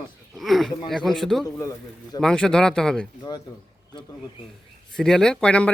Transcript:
এখন শুধু কতগুলো লাগবে? মাংস ধরাতে হবে। ধরাতে হবে, যত্ন করতে হবে। সিরিয়ালের কয় নাম্বার?